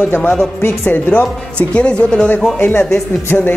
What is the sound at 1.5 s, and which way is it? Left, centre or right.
A man's voice, left.